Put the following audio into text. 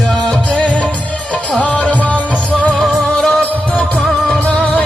আর মাংস রক্ত।